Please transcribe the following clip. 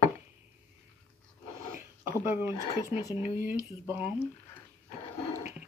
I hope everyone's Christmas and New Year's is bomb.